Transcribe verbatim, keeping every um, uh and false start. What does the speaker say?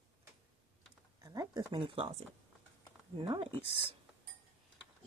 I like this mini closet. Nice.